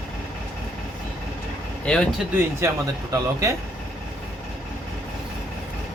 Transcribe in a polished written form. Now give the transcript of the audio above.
এ হচ্ছে 2 ইঞ্চি আমাদের টোটাল। ওকে।